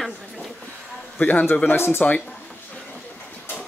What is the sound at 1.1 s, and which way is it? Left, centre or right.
Speech, left.